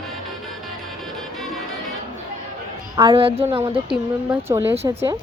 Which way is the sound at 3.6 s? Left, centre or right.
Centre.